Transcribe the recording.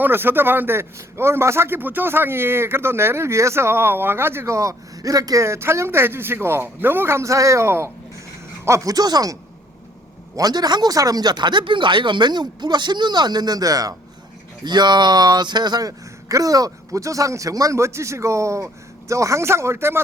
오늘 서답하는데 오늘 마사키 부초상이 그래도 내를 위해서 와가지고 이렇게 촬영도 해주시고 너무 감사해요. 아, 부초상 완전히 한국 사람 이제 다 대핀 거 아이가? 몇 년, 불과 10년도 안 됐는데. 이야, 세상에. 그래도 부초상 정말 멋지시고 저 항상 올 때마다.